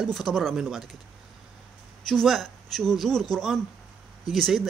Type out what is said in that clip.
قلبه فتبرأ منه بعد كده. شوف بقى، شوفوا القرآن، يجي سيدنا.